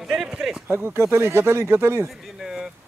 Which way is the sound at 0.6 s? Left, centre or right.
Right.